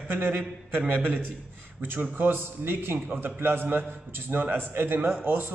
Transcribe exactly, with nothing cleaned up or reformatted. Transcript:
Capillary permeability, which will cause leaking of the plasma, which is known as edema. Also.